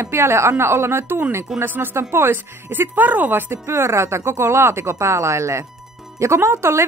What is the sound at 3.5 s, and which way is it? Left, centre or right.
A woman's voice, right.